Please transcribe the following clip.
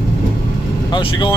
How's she going?